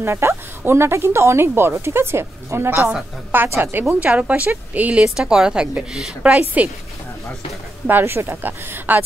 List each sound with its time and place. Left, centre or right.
0.0 s speech: right
4.0 s speech: right
5.0 s a woman's voice: centre
8.0 s speech: right